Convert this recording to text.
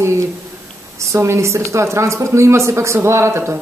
И со Министерството за транспорт, но има сепак со владата тоа.